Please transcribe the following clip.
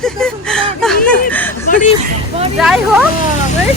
যাই হোক।